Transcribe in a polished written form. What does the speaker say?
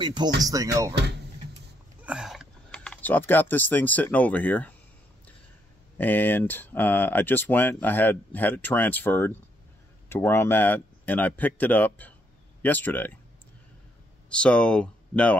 Let me pull this thing over. So I've got this thing sitting over here, and I just went, I had it transferred to where I'm at, and I picked it up yesterday. So no,